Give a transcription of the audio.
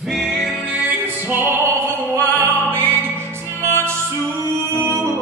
Feelings overwhelming, it's much too.